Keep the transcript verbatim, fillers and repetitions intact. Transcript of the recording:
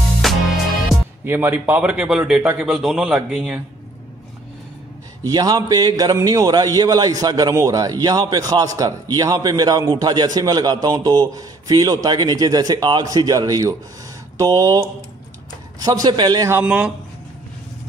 ये हमारी power cable और डेटा केबल दोनों लग गई हैं। यहाँ पे गर्म नहीं हो रहा, ये वाला हिस्सा गर्म हो रहा है। यहाँ पे खासकर यहाँ पे मेरा अंगूठा जैसे मैं लगाता हूँ तो फील होता है कि नीचे जैसे आग सी जल रही हो। तो सबसे पहले हम।